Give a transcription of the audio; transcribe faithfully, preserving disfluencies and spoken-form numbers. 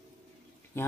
यहाँ।